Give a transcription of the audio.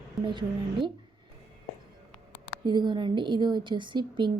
చూడండి. ఇదిగోనండి, ఇది వచ్చేసి పింక్.